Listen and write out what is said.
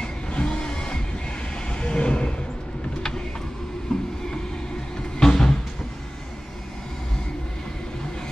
(no speech)